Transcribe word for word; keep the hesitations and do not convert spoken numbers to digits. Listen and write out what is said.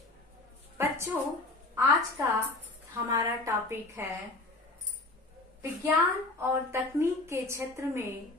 बच्चों, आज का हमारा टॉपिक है विज्ञान और तकनीक के क्षेत्र में।